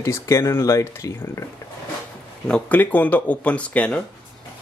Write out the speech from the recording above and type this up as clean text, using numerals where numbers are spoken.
It is Canon Lite 300. Now click on the open scanner.